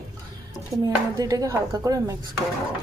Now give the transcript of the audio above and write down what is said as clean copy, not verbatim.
তো আমি এর মধ্যে এটাকে হালকা করে মিক্স করে নেবো।